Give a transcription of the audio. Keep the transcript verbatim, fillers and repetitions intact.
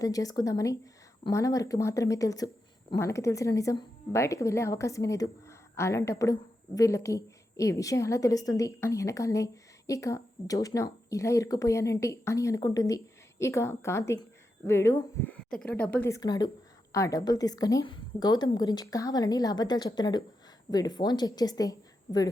చేసుకుందామని మన వరకు మాత్రమే తెలుసు. మనకి తెలిసిన నిజం బయటికి వెళ్ళే అవకాశమే లేదు. అలాంటప్పుడు వీళ్ళకి ఈ విషయం ఎలా తెలుస్తుంది అని వెనకాలనే ఇక జ్యోత్స్న ఇలా ఇరుక్కుపోయానంటి అని అనుకుంటుంది. ఇక కార్తీక్ వీడు దగ్గర డబ్బులు తీసుకున్నాడు. ఆ డబ్బులు తీసుకొని గౌతమ్ గురించి కావాలని ఇలా అబద్ధాలు చెప్తున్నాడు. వీడు ఫోన్ చెక్ చేస్తే వీడు.